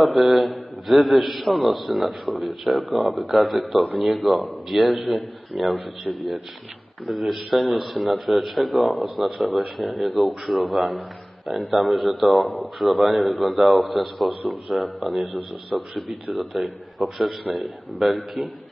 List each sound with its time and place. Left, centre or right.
0.0 s a man's voice: centre
6.0 s speech: right
7.1 s a man's voice: centre